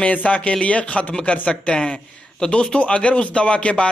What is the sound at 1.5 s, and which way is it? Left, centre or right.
Speech, left.